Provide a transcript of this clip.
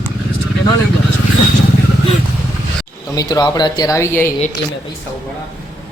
કે ન લઈ જાવ? તો મિત્રો, આપણે અત્યારે આવી ગયા એટીએમ પૈસા ઉપાડવા.